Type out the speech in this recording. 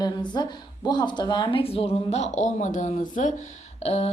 Bu hafta vermek zorunda olmadığınızı.